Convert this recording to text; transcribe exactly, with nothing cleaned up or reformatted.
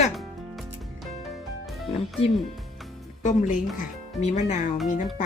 น้ำจิ้ม ต้มเล้งค่ะ มีมะนาว มีน้ำปลา